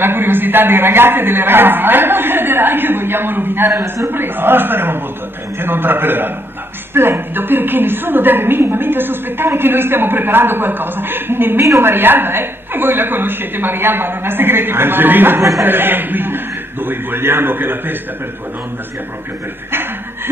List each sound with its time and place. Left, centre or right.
0.0 s a woman's voice: right